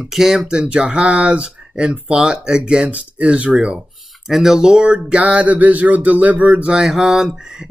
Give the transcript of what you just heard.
Camped in Jahaz and fought against Israel. And the Lord God of Israel delivered Sihon